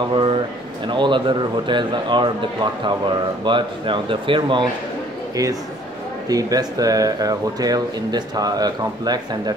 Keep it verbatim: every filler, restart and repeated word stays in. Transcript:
And all other hotels are the clock tower, but now the Fairmont is the best uh, uh, hotel in this uh, complex, and that.